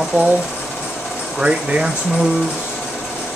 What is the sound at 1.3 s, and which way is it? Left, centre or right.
Speech, centre.